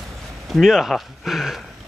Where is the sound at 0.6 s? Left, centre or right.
Centre.